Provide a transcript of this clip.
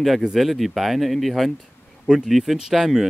Der Geselle die Beine in die Hand und lief ins Steinmühlen.